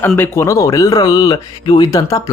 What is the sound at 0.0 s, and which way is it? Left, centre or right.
Speech, centre.